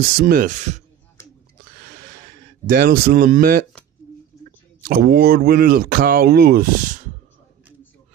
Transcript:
Smith. Dinelson Lamet, award winners of Kyle Lewis.